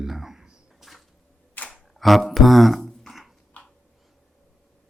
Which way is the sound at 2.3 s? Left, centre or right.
Centre.